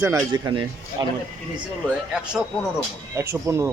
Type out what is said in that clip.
নাই যেখানে কিনেছি হলো 115 মণ। 115।